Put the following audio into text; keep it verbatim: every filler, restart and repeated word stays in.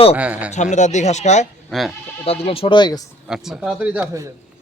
হ্যাঁ, হ্যাঁ, সামনে দাঁত দিয়ে ঘাস খায়, হ্যাঁ দাঁতগুলো ছোট হয়ে গেছে, আচ্ছা। তাড়াতাড়ি দাঁত হয়ে যাবে।